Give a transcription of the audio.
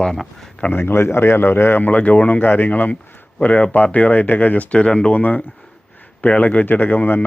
സാധനം. കാരണം നിങ്ങൾ അറിയാമല്ലോ, ഒരു നമ്മളെ ഗൗണും കാര്യങ്ങളും ഒരു പാർട്ടി വെയറായിട്ടൊക്കെ ജസ്റ്റ് 2-3 പേളൊക്കെ വെച്ചെടുക്കുമ്പോൾ തന്നെ.